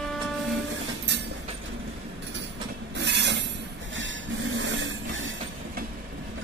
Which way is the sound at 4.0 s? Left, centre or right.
Right.